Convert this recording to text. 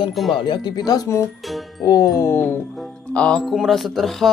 Kembali aktivitasmu. Oh, aku merasa terharu.